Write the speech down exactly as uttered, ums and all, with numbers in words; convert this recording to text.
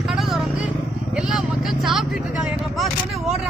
கடை திறந்து எல்லா மக்கள் சாப்பிட்டுட்டு இருக்காங்க. எங்களை பார்த்தோன்னே ஓடுறாங்க.